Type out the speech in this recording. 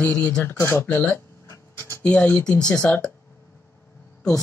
हे reagent cup आपल्याला AIA 360.